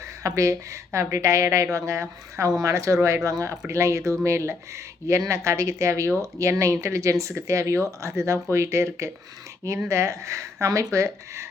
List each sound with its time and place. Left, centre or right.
0.2 s speech: right